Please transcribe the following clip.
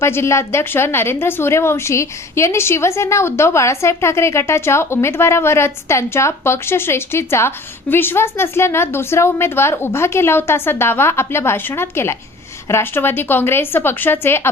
जिल्हाध्यक्ष नरेंद्र सूर्यवंशी यांनी शिवसेना उद्धव बाळासाहेब ठाकरे गटाच्या उमेदवारावरच त्यांच्या पक्षश्रेष्ठीचा विश्वास नसल्यानं दुसरा उमेदवार उभा केला होता, असा दावा आपल्या भाषणात केलाय. राष्ट्रवादी काँग्रेस पक्षाचे.